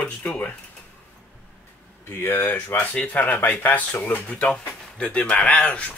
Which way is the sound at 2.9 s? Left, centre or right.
Left.